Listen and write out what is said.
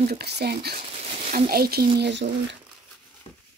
100%. I'm 18 years old.